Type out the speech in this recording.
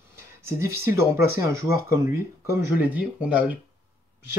C'est difficile de remplacer un joueur comme lui. Comme je l'ai dit, on n'a